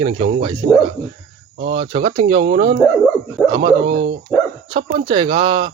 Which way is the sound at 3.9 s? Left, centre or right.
Right.